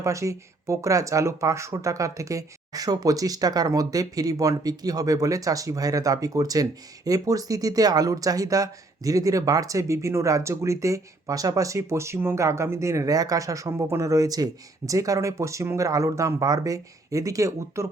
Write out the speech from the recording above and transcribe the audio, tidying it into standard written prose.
পাশাপাশি পোখরাজ আলু 500 টাকা থেকে 525 টাকার মধ্যে ফ্রি বন্ড বিক্রি হবে বলে চাষি ভাইরা দাবি করছেন। এই পরিস্থিতিতে আলুর চাহিদা ধীরে ধীরে বাড়ছে বিভিন্ন রাজ্যগুলিতে। পাশাপাশি পশ্চিমবঙ্গে আগামী দিন র্যাক আসার সম্ভাবনা রয়েছে, যে কারণে পশ্চিমবঙ্গের আলুর দাম বাড়বে। এদিকে উত্তর